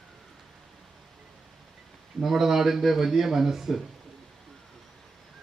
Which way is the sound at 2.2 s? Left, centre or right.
Centre.